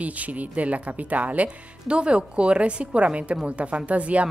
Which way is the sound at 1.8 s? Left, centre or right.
Right.